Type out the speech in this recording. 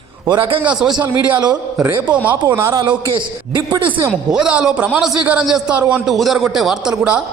ఓ రకంగా సోషల్ మీడియాలో రేపో మాపో నారా లోకేష్ డిప్యూటీ సీఎం హోదాలో ప్రమాణ స్వీకారం చేస్తారు అంటూ ఊదరగొట్టే వార్తలు కూడా.